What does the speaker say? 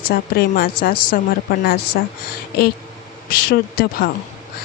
प्रेमाचा, समर्पणाचा एक शुद्ध भाव.